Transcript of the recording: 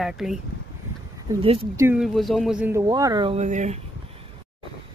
Exactly. And this dude was almost in the water over there.